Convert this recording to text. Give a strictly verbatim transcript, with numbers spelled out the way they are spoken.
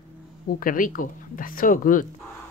Uh, qué rico. That's so good.